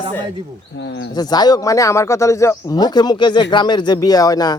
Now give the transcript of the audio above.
আচ্ছা যাই হোক, মানে আমার কথা হলো যে মুখে মুখে যে গ্রামের যে বিয়ে হয় না।